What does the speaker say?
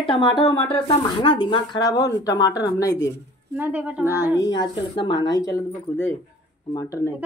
टमाटर वमाटर इतना महंगा, दिमाग खराब हो, टमाटर हम नहीं देब। ना देबा टमाटर? नहीं, आजकल इतना महंगाई चलत बा खुदे, टमाटर नहीं।